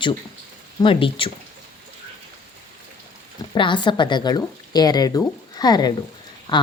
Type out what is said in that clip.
ಮಡಿಚು. ಪ್ರಾಸಪದಗಳು ಎರಡು, ಹರಡು.